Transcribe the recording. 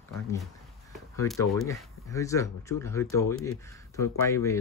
Các bác nhìn hơi tối nhỉ, hơi dở một chút là hơi tối thì thôi quay về.